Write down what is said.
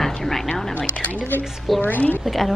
Bathroom right now and I'm like kind of exploring. Like I don't